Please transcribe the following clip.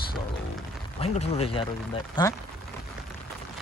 भयङ्कर ठुलो रहेछ यार दाइ।